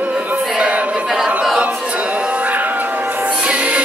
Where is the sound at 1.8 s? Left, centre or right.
Right.